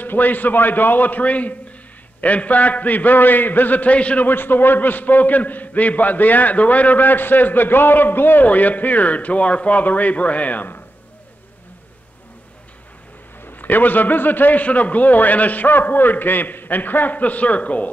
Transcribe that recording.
Place of idolatry. In fact, the very visitation in which the word was spoken, the writer of Acts says, the God of glory appeared to our father Abraham. It was a visitation of glory, and a sharp word came and cracked the circle.